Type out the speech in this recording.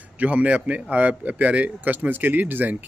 जो हमने अपने प्यारे कस्टमर्स के लिए डिज़ाइन की।